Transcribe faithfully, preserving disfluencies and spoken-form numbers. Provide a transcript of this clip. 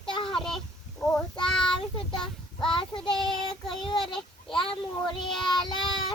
हरे गोसावी सुत वासुदेव कैवरे या मोर्याला.